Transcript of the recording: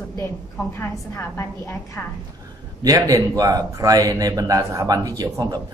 ดเด่นของทางสถาบันดีแอคค่ะ ดีแอคเด่นกว่าใครในบรรดาสถาบันที่เกี่ยวข้องกับ